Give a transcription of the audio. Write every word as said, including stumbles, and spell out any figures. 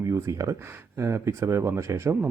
Use ചെയ്യാറ്. പിക്സബേ വന്ന ശേഷം.